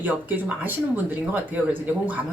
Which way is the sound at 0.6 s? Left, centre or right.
Right.